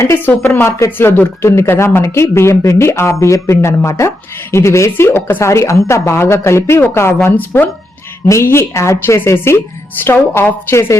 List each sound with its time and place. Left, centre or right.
0.2 s speech: left
8.3 s speech: left